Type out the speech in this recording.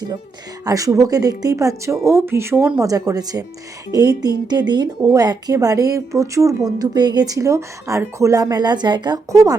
আর শুভকে দেখতেই পাচ্ছ, ও ভীষণ মজা করেছে। এই 3টে দিন ও একেবারে প্রচুর বন্ধু পেয়ে গেছিলো আর খোলামেলা জায়গা, খুব।